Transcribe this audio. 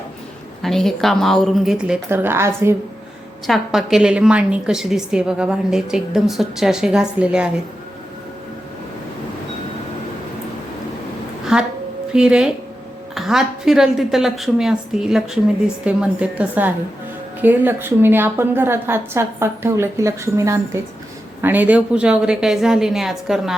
आणि हे काम आवरून घेतले. तर आज हे छाकपाक केलेले मांडणी कशी दिसते बघा, भांडे एकदम स्वच्छ असे घासलेले आहेत. हात फिरल तिथं लक्ष्मी असती, लक्ष्मी दिसते म्हणते तसं आहे की लक्ष्मीने आपण घरात हात छाकपाक ठेवलं की लक्ष्मी नांदतेच. आणि देवपूजा वगैरे काही झाली नाही आज करणं.